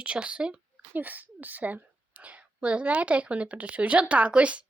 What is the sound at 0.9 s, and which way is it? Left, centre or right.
A child's voice, right.